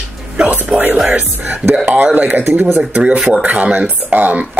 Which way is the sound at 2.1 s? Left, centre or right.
Right.